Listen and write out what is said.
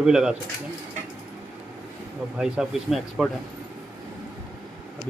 भी लगा सकते हैं। और भाई साहब इसमें एक्सपर्ट हैं। अभी।